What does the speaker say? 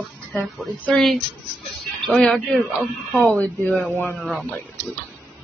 10:43. So yeah, I'll probably do it one around like.